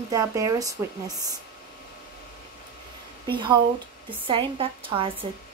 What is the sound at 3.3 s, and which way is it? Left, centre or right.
A woman's voice, centre.